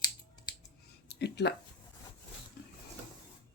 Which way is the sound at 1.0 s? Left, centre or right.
Left.